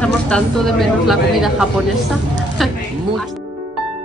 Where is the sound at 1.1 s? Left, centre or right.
Centre.